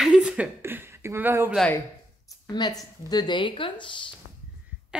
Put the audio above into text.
Ik ben wel heel blij met de dekens.